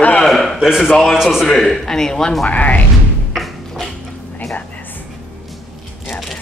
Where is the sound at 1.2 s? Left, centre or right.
Centre.